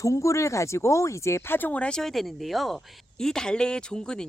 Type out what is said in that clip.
종구를 가지고 이제 파종을 하셔야 되는데요. 이 달래의 종구는.